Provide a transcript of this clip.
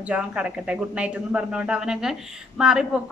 അവൻ കിടക്കട്ടെ, good night എന്ന് പറഞ്ഞുകൊണ്ട് അവനങ്ങ് മാറിപ്പോക്കും.